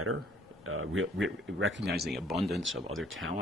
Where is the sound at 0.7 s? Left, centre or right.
Right.